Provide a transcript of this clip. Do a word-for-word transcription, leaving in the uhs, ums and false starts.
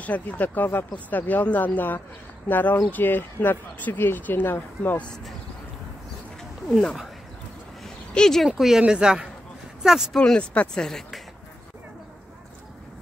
Widokowa postawiona na, na rondzie, na, przy wjeździe na most. No. I dziękujemy za, za wspólny spacerek.